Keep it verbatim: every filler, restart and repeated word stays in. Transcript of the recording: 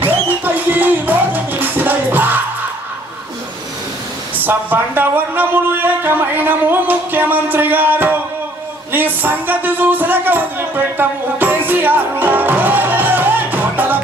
వేదికై రోజు నిలిచినై. సబ్బండ వర్ణములు ఏకమైనము ముఖ్యమంత్రి గారు, నీ సంగతి చూసలేక వదిలిపెట్టము కేసీఆర్ గారు.